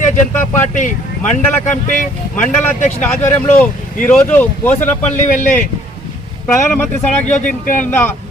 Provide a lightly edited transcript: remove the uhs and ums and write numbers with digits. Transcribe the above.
Janata party మండల committee మండల అధ్యక్షుని ఆధ్వర్యంలో ఈరోజు పోసనపల్లి వెళ్లే ప్రధానమంత్రి సడక్ యోజన కింద